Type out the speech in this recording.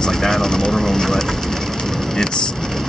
Like that on the motorhome, but it's